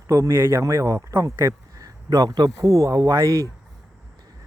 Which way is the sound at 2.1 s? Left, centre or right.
Right.